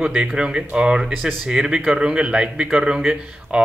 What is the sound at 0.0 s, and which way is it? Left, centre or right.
Speech, right.